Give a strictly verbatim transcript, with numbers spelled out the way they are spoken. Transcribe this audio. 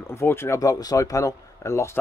Unfortunately, I broke the side panel and lost